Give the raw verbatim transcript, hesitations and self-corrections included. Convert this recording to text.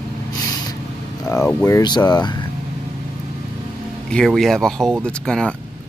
Uh, where's, uh, here we have a hole that's gonna